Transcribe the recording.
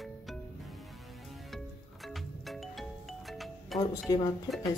और उसके बाद फिर।